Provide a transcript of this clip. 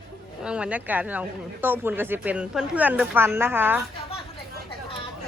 เบิ่งบรรยากาศพี่น้องโต๊ะพุ่นก็สิเป็นเพื่อนๆเดอะฟันนะคะ